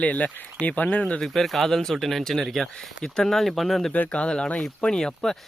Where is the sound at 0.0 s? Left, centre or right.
Left.